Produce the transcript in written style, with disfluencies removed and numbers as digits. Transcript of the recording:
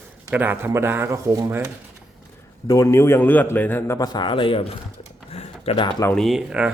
กระดาษธรรมดาก็คมฮะ โดนนิ้วยังเลือดเลยนะนับภาษาอะไรกับ กระดาษเหล่านี้อ่ะ